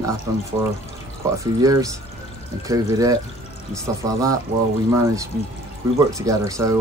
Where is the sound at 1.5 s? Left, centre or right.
Centre.